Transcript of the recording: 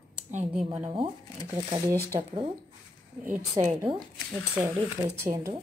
ఇది మనము ఇక్కడ కట్ చేసేటప్పుడు ఇటు సైడు ఇటు సైడు ఇట్లా ఇచ్చిండ్రు.